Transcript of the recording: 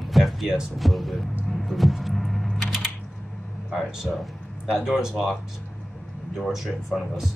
FPS a little bit improved. Alright, so that door is locked. The door straight in front of us.